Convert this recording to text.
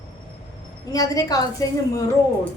ഇനി അതിന്റെ colour change maroon.